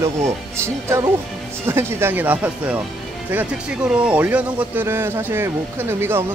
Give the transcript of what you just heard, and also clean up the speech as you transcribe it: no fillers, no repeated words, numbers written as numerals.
진짜로 수산시장에 나왔어요. 제가 특식으로 얼려놓은 것들은 사실 뭐 큰 의미가 없는.